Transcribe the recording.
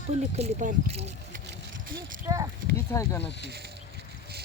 पलीकडली बारकी बारकी. हीच आहे का नक्की?